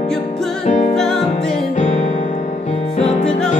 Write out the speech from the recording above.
You put something, something.